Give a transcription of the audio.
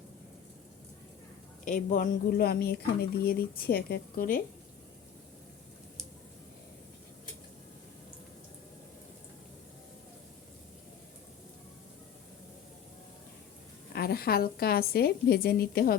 এই বনগুলো আমি এখানে দিয়ে দিচ্ছি এক এক করে। আর হালকা আছে ভেজে নিতে হবে।